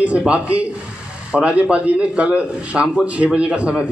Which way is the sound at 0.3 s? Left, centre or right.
Right.